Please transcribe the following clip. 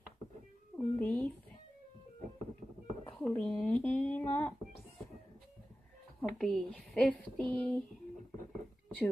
Leaf cleanups will be 50 to